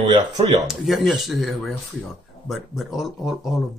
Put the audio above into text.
We are free on. Yeah, yes, yeah, we are free on. But all of